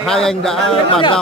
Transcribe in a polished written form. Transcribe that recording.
Hai anh đã bàn giao.